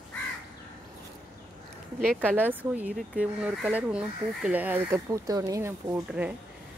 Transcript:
இதுலேயே கலர்ஸும் இருக்குது. இன்னொரு கலர் இன்னும் பூக்கலை, அதுக்கு பூத்தோடனே நான் போடுறேன்.